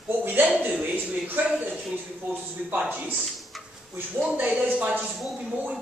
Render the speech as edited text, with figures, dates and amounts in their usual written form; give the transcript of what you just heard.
What we then do is we accredit those community reporters with badges, which one day those badges will be more